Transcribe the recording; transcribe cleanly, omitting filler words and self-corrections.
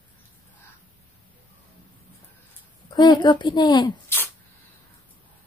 Quick, open it.